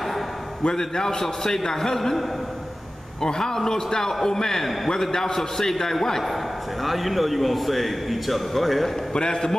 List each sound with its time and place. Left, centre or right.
0.7 s a man's voice: centre
9.1 s a man's voice: centre